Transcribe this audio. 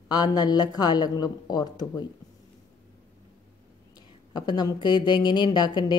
ആ നല്ല കാലങ്ങളും ഓർത്തുപോയി. അപ്പം നമുക്ക് ഇതെങ്ങനെ ഉണ്ടാക്കണ്ടേ?